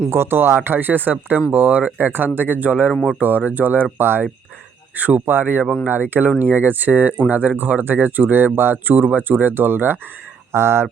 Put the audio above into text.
গত 28শে সেপ্টেম্বর এখান থেকে জলের মোটর, জলের পাইপ, সুপারি এবং নারিকেলও নিয়ে গেছে ওনাদের ঘর থেকে চুরে বা চোরের দলরা। আর।